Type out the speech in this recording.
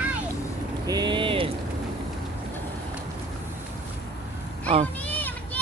โอเค เอา